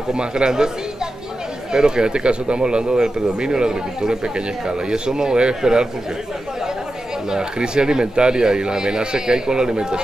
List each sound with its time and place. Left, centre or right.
0.1 s speech: right
1.7 s speech: right
7.2 s speech: right